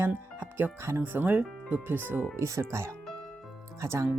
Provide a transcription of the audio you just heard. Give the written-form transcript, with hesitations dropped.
합격 가능성을 높일 수 있을까요? 가장